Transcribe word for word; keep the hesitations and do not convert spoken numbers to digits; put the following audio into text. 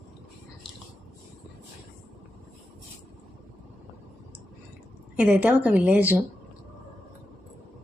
ఇదైతే ఒక విలేజ్.